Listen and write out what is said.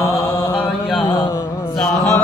या।